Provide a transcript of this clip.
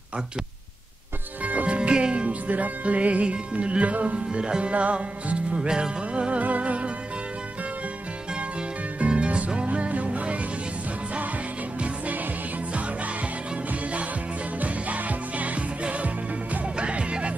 Aktuell. Of the games that I played and the love that I lost forever. So many ways.